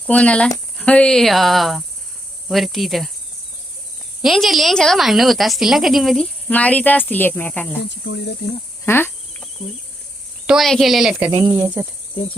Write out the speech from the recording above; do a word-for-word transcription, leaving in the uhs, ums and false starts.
कोणाला? होय हा. वरती इथं यांच्या यांच्याला भांडणं होत असतील ना कधी मधी, मारीत असतील एकमेकांना. त्यांची टोळी राहते ना. हा, टोळ्या केलेल्या आहेत का त्यांनी याच्यात? त्यांची.